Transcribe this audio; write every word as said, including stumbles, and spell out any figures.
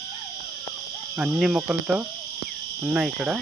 అన్ని మొక్కలతో ఉన్నాయి ఇక్కడ.